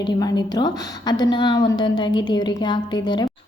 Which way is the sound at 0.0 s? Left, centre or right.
Centre.